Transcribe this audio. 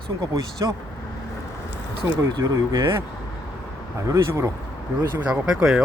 쏜 거 보이시죠? 쏜 거 요게 요런 식으로 작업할 거예요.